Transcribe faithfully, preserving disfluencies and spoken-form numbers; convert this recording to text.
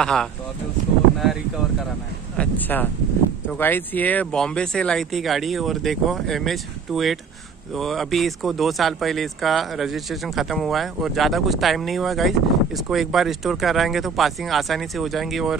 हाँ। तो अभी उसको नया रिकवर कराना है। अच्छा, तो गाइस ये बॉम्बे से लाई थी गाड़ी और देखो M H to eight. तो अभी इसको दो साल पहले इसका रजिस्ट्रेशन ख़त्म हुआ है और ज़्यादा कुछ टाइम नहीं हुआ गाइस। इसको एक बार रिस्टोर कराएंगे तो पासिंग आसानी से हो जाएंगी और।